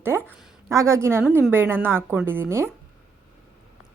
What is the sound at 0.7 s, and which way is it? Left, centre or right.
A woman's voice, right.